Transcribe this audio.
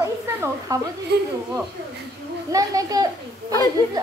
一声我卡不进去我，那个被子是。